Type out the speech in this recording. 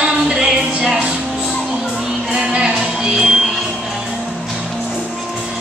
Hambre ya costumbre la deriva.